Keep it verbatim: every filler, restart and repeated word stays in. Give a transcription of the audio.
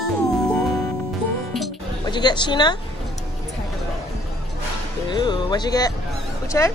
What'd you get, Sheena? Tiger Roll. Ooh, what'd you get, Uche?